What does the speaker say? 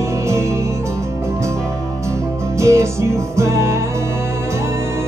Yes, you find.